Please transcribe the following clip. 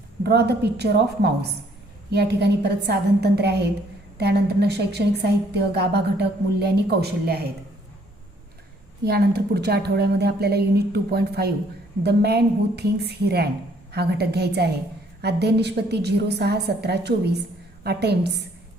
Draw the picture of mouse. या ठिकाणी परत साधनतंत्रे आहेत. त्यानंतर शैक्षणिक साहित्य, गाभा घटक, मूल्य आणि कौशल्य आहेत. यानंतर पुढच्या आठवड्यामध्ये आपल्याला Unit 2.5, The Man Who Thinks He Ran हा घटक घ्यायचा आहे. अध्ययन निष्पत्ती 06 17 24, अटेम्प्ट्स.